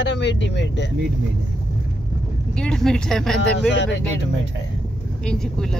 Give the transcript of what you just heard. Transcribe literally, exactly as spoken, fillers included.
Mid ही mid है। Mid mid है। गिड़ mid है, मैं तो मिड मिड मिड मिड है। इंज कोई।